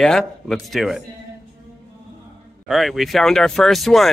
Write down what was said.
Yeah, let's do it. All right, we found our first one.